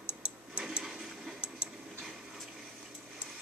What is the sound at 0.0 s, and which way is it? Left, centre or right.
Tick-tock, right.